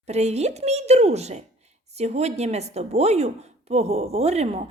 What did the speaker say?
Привіт, мій друже! Сьогодні ми з тобою поговоримо.